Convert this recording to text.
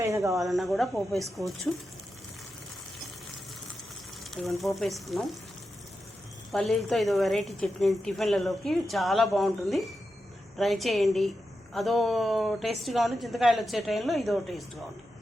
అయినా కావాలన్నా కూడా పోపు వేసుకోవచ్చు. ఇదిగోండి పోపు వేసుకున్నాం. పల్లీలతో ఇదో వెరైటీ చట్నీ టిఫిన్లలోకి చాలా బాగుంటుంది. ట్రై చేయండి. అదో టేస్ట్గా ఉంది. చింతకాయలు వచ్చే టైంలో ఇదో టేస్ట్గా ఉంటుంది.